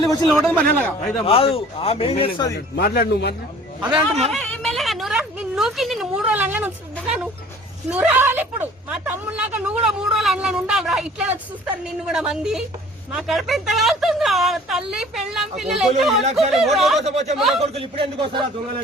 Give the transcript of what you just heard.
వచ్చి నిలబడ్డది మరి ఎలాగా? కాదు, ఆమె ఏం చేస్తుంది? మాట్లాడు, నువ్వు మాట్లాడు. అదే అంటున్నా. ఎమ్మెల్యేగా నువ్వు రా, నిన్ను నూకి నిన్ను 3 రోజులు అందులో ఉంచుతున్నాను. నువ్వు రావాలి ఇప్పుడు. మా తమ్ముళ్ళలాగా నువ్వు కూడా 3 రోజులు అందులో ఉండాలి రా. ఇట్లే వచ్చి చూస్తారు నిన్ను కూడా మంది. మా కడుపు ఎంత కాలుతుందిరా, తల్లి పెళ్ళం పిల్లలు ఎంత కొట్టుకుంటుర్రా? ఇప్పుడు ఎందుకు వస్తారా దొంగలు?